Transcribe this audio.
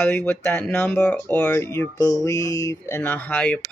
With that number, or you believe in a higher